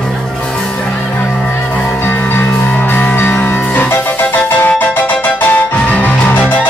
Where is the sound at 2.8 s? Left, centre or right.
Left.